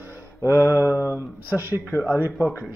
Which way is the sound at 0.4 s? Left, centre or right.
Left.